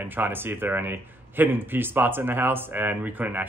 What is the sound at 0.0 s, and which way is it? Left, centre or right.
Speech, centre.